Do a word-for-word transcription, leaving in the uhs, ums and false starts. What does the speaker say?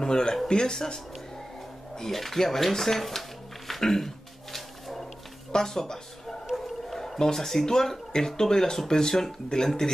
Número de las piezas y aquí aparece paso a paso. Vamos a situar el tope de la suspensión delantera.